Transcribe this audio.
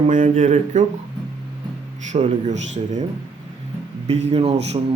Gerek yok. Şöyle göstereyim. Bilgin olsun.